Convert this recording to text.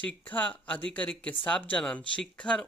শিক্ষা আধিকারিককে সাফ জানান, শিক্ষার।